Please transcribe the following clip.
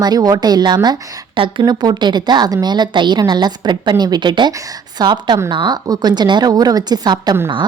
மாதிரி ஓட்டை இல்லாமல் டக்குன்னு போட்டு எடுத்து அது மேலே தயிரை நல்லா ஸ்ப்ரெட் பண்ணி விட்டுட்டு சாப்பிட்டோம்னா, கொஞ்சம் நேரம் ஊற வச்சு சாப்பிட்டோம்னா.